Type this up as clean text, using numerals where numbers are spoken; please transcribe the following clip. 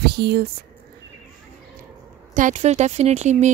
heels. That will definitely make